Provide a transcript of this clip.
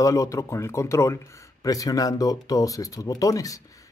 Al otro con el control, presionando todos estos botones.